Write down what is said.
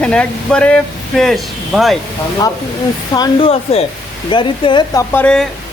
একবারে ফ্রেশ ভাই, আপনি সানরুফ আছে গাড়িতে, তারপরে।